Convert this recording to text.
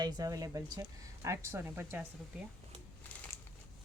Size available છે, 850 રૂપિયા.